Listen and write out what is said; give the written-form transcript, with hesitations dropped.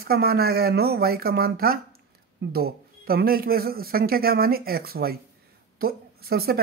का मान आ गया 9, y का मान था 2। तो हमने इक्वेशन संख्या क्या मानी, xy। तो सबसे पहले।